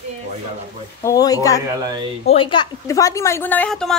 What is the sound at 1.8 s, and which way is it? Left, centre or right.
Speech, centre.